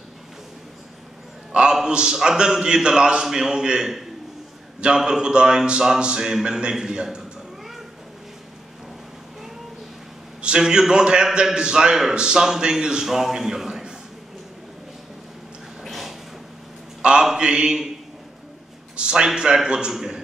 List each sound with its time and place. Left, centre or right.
1.5 s a man's voice: centre
4.7 s a sound: centre
10.4 s a man's voice: centre
15.8 s a sound: centre
17.0 s a man's voice: centre
18.9 s a man's voice: centre